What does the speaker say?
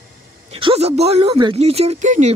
Что за больной, блядь, нетерпение.